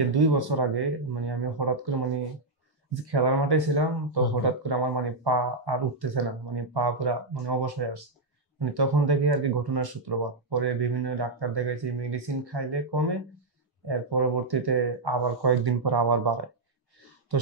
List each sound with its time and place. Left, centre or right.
0.1 s speech: right